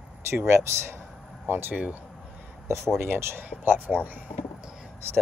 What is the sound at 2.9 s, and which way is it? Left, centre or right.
Speech, right.